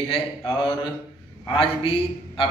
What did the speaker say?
है और आज भी।